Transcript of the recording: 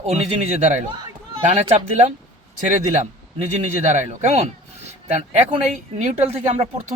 ও নিজে নিজে দাঁড়াইলো। ডানে চাপ দিলাম, ছেড়ে দিলাম, নিজে নিজে দাঁড়াইলো। কেমন? এখন এই নিউট্রাল থেকে আমরা প্রথম।